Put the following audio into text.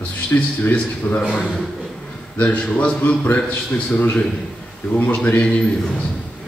Осуществить эти врезки по-нормальному. Дальше. У вас был проект очистных сооружений. Его можно реанимировать.